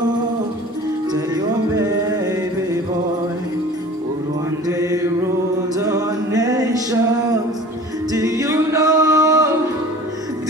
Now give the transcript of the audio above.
That your baby boy would one day rule the nations? Do you know?